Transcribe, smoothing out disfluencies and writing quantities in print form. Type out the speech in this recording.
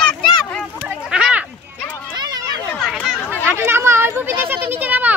আহা, আটু নামাও, ওই বুবিদের সাথে নিচে নামাও।